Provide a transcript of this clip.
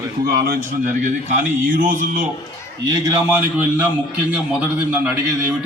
ఎక్కువగా ఆలోచించడం జరిగేది. కానీ ఈ రోజుల్లో ఏ గ్రామానికి వెళ్ళినా ముఖ్యంగా మొదటిది నన్ను అడిగేది ఏమిటి?